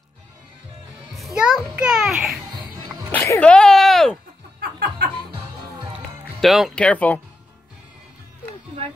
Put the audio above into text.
Joker. No! Don't, careful.